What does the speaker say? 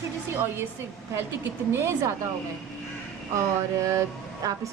छोटी सी, और ये इससे फैल के कितने ज़्यादा हो गए। और आप इसे।